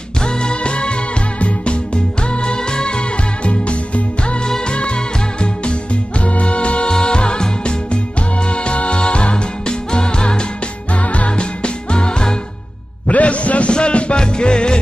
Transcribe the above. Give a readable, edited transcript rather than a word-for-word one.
Fresa salvaje.